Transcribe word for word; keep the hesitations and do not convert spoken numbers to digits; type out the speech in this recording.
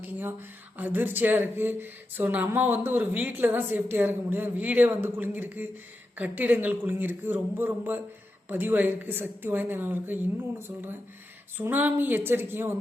அதிர்ச்சியாக இருக்குது. ஸோ நம்ம வந்து ஒரு வீட்டில் தான் சேஃப்டியாக இருக்க முடியும். வீடே வந்து குலுங்கியிருக்கு, கட்டிடங்கள் குலுங்கியிருக்கு. ரொம்ப ரொம்ப பதிவாயிருக்கு, சக்தி வாய்ந்த நாள் இருக்குது. இன்னொன்று சொல்கிறேன், சுனாமி எச்சரிக்கையும் வந்து.